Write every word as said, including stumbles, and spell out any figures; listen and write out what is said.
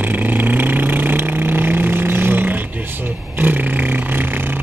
Toujours avec de ça.